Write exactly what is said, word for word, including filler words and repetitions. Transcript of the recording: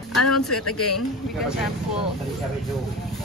I don't want to eat again because I'm full.